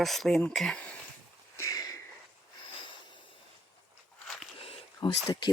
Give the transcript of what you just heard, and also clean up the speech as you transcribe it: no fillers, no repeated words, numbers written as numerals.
Рослинки. Ось такі.